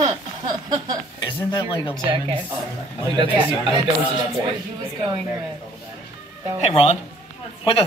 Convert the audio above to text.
Isn't that like a lemon? I think that was his point. That's what he was going with. Hey, Ron. Point that.